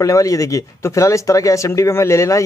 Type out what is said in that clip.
पड़ने वाली है। देखिए तो फिलहाल इस तरह के SMD भी हमें ले लेना है।